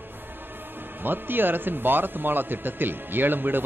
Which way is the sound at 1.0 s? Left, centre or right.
Right.